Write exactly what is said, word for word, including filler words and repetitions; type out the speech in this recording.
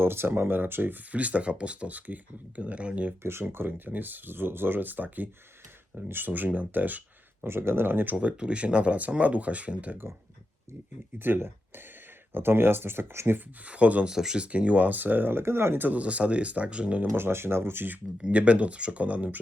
Wzorce mamy raczej w listach apostolskich. Generalnie w pierwszym Koryntian jest wzorzec taki, zresztą Rzymian też, no, że generalnie człowiek, który się nawraca, ma Ducha Świętego. I, i, i tyle. Natomiast już tak już nie wchodząc w te wszystkie niuanse, ale generalnie co do zasady jest tak, że no nie można się nawrócić, nie będąc przekonanym.